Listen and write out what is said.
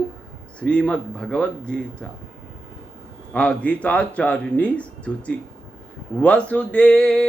శ్రీమద్భగవద్గీత. ఆ గీతాచార్యుని స్తుతి. వసుదే.